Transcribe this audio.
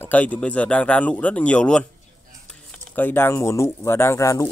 Cây thì bây giờ đang ra nụ rất là nhiều luôn. Cây đang mùa nụ và đang ra nụ.